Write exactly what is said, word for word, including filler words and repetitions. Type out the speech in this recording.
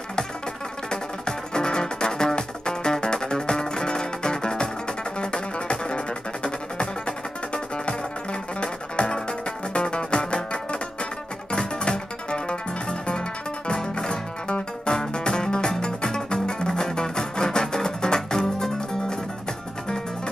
(no speech)